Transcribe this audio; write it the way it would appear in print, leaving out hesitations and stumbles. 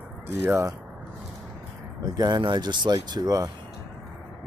Again, I just like to